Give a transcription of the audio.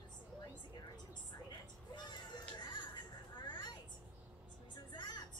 Legs again. Aren't you excited? Yeah. All right. Squeeze those abs.